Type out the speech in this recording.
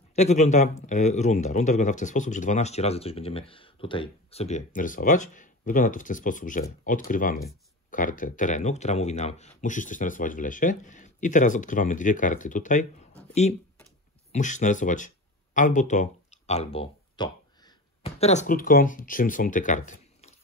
Jak wygląda runda? Runda wygląda w ten sposób, że 12 razy coś będziemy tutaj sobie rysować. Wygląda to w ten sposób, że odkrywamy kartę terenu, która mówi nam, musisz coś narysować w lesie. I teraz odkrywamy dwie karty tutaj i musisz narysować albo to, albo to. Teraz krótko, czym są te karty.